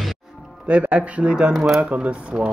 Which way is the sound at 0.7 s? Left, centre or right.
Right.